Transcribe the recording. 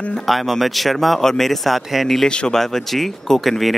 I am Amit Sharma और मेरे साथ हैं नीलेश शोभावत जी, को कन्वीनर।